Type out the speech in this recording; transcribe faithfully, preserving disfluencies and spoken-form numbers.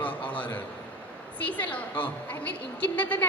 ആളാരായിരുന്നു? സീസണോ? ആ. I mean, എനിക്ക് ഇന്നെ തന്നെ.